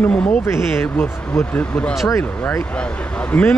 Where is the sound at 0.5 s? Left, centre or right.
Left.